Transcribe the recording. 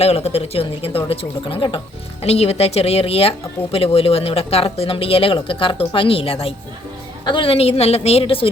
ഇലകളൊക്കെ തെറിച്ച് വന്നിരിക്കും, തുടച്ച് കൊടുക്കണം കേട്ടോ. അല്ലെങ്കിൽ ഇവിടുത്തെ ചെറിയ ചെറിയ പൂപ്പൽ പോലെ വന്ന് ഇവിടെ കറുത്ത് നമ്മുടെ ഇലകളൊക്കെ കറുത്ത് ഭംഗിയില്ലാതായി പോകും. അതുപോലെ തന്നെ ഇത് നല്ല നേരിട്ട്.